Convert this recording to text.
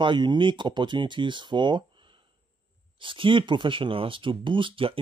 Unique opportunities for skilled professionals to boost their